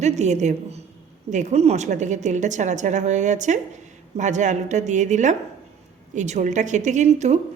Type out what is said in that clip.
দিয়ে দেব। দেখুন মশলা থেকে তেলটা ছাড়া ছাড়া হয়ে গেছে। ভাজা আলুটা দিয়ে দিলাম। এই ঝোলটা খেতে কিন্তু